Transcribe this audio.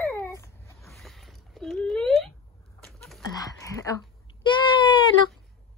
Oh. Yeah, look.